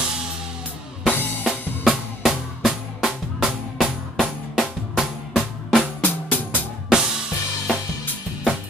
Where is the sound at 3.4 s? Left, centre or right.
Centre.